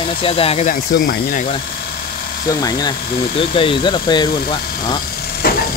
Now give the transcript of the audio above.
Nó sẽ ra cái dạng xương mảnh như này các bạn này. Xương mảnh như này, dùng để tưới cây rất là phê luôn các bạn. Đó.